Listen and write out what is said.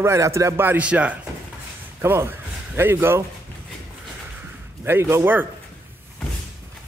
Right after that body shot. Come on. There you go. There you go. Work.